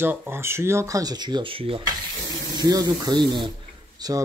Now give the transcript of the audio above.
要啊，需要看一下，需要就可以呢。是。